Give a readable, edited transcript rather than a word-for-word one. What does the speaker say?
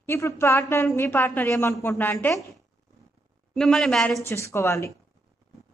ఇప్పుడు మీ పార్ట్నర్ ఏమనుకుంటున్నా అంటే మిమ్మల్ని మ్యారేజ్ చేసుకోవాలి.